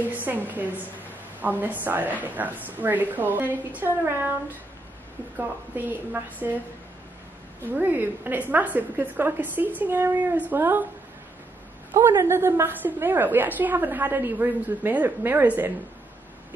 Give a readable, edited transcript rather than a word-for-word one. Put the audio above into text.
The sink is on this side. I think that's really cool. And if you turn around, you've got the massive room, and it's massive because it's got like a seating area as well. Oh, and another massive mirror. We actually haven't had any rooms with mirrors in.